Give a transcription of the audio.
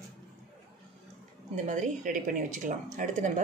இந்த மாதிரி ரெடி பண்ணி வச்சுக்கலாம். அடுத்து நம்ம